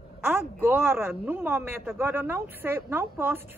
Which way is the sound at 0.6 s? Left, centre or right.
Centre.